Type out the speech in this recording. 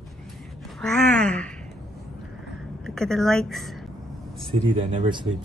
Wow. Look at the lakes. City that never sleeps.